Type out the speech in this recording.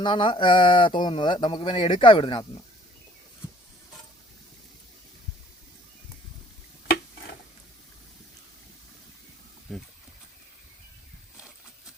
എന്നാണ് തോന്നുന്നത്. നമുക്ക് പിന്നെ എടുക്കാം ഇതിനകത്തുനിന്ന്.